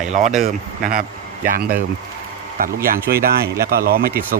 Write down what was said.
ล้อเดิมนะครับ ยางเดิม ตัดลูกยางช่วยได้ แล้วก็ล้อไม่ติดส